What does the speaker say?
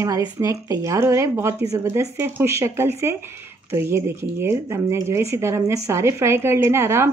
हमारे स्नैक तैयार हो रहे हैं बहुत ही ज़बरदस्त से, खुश शक्ल से। तो ये देखिए, ये हमने जो है इसी तरह हमने सारे फ्राई कर लेना आराम।